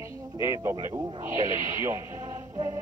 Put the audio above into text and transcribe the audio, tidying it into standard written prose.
XEW Televisión.